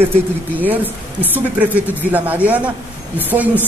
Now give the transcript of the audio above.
Prefeito de Pinheiros, o subprefeito de Vila Mariana, e foi um